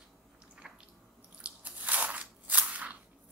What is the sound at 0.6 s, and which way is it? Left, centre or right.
Squish, centre.